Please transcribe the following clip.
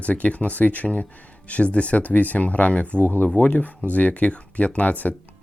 З яких насичені, 68 грамів вуглеводів, з яких 15